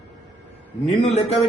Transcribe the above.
నిన్ను లెక్క.